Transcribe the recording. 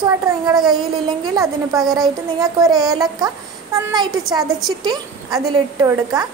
Water നിങ്ങളുടെ കയ്യിലില്ലെങ്കിൽ അതിന് പകരമായിട്ട് നിങ്ങൾക്കൊരു ഏലക്ക നന്നായിട്ട് ചതച്ചിട്ട് അതിലിട്ട് കൊടുക്കുക.